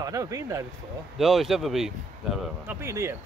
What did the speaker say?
I've never been there before. No, he's never been. Never. I've been here.